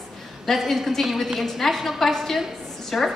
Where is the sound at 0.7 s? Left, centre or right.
Centre.